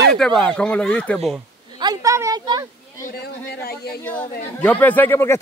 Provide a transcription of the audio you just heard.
¿Viste, va? ¿Cómo lo viste, vos? Ahí está, ve, ahí está. Por eso me rayé yo, ve. Yo pensé que porque